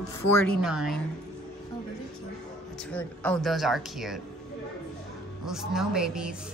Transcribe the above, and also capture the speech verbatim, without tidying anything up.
forty-nine. Oh, those are cute. That's really, oh, those are cute. Little snow babies.